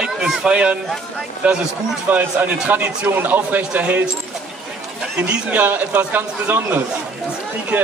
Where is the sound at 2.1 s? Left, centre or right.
Right.